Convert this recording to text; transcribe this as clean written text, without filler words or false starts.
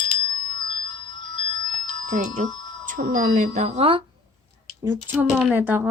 자, 6,000원에다가.